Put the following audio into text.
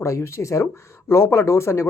కూడా యూజ్ చేశారు. లోపల డోర్స్ అన్ని.